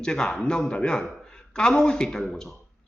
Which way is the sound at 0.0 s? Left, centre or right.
Centre.